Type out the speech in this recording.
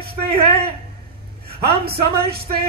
हैं, हम समझते।